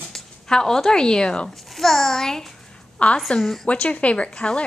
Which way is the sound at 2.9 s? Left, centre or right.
Left.